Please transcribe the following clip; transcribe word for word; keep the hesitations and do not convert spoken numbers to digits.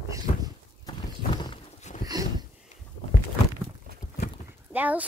Lad os.